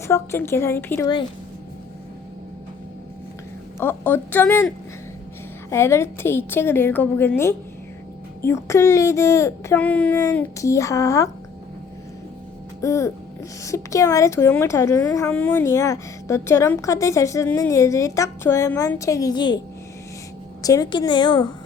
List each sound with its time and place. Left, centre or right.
0.1 s a woman's voice: centre
3.8 s a woman's voice: centre
5.7 s a woman's voice: centre
12.8 s a woman's voice: centre
20.6 s a woman's voice: centre